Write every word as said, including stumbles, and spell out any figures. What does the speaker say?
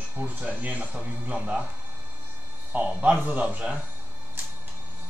Kurczę, nie wiem, jak to mi wygląda. O, bardzo dobrze.